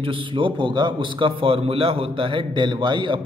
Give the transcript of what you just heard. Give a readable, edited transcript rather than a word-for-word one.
जो स्लोप होगा उसका फॉर्मूला होता है del y।